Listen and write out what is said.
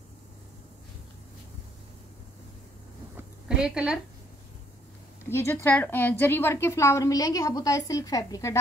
Grey colour, ये जो thread जरी work के फ्लावर मिलेंगे, हबुताई सिल्क फैब्रिक है।